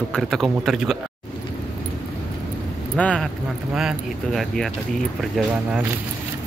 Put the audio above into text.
Untuk kereta komuter juga. Nah teman-teman, itulah dia tadi perjalanan.